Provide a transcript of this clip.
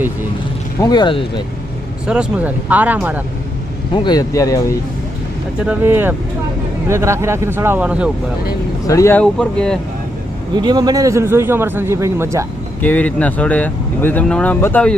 છે. શું કહ્યું રાજેશભાઈ? સરસ મજાની, આરામ આરામ. શું કહી અત્યારે હવે? અત્યારે હવે બ્રેક રાખી રાખીને ચડાવવાનો છે ઉપર આપણે. સળિયા ઉપર કે? વિડીયોમાં બને રહેશે ને જોઈજો અમારા સંજયભાઈની મજા. કેવી રીતના સડે એ બધું તમને હમણાં બતાવી.